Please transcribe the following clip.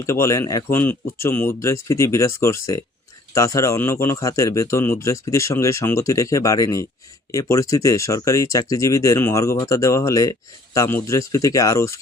বলেন, এখন উচ্চ মুদ্রাস্ফীতি বিরাজ করছে। তাছাড়া অন্য কোনো খাতের বেতন মুদ্রাস্ফীতির সঙ্গে সঙ্গতি রেখে বাড়েনি। এ পরিস্থিতিতে সরকারি চাকরিজীবীদের মহার্ঘ ভাতা দেওয়া হলে তা মুদ্রাস্ফীতিকে আরও।